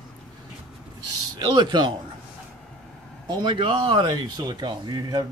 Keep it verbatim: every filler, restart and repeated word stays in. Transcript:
Silicone. Oh my God, I need silicone. You have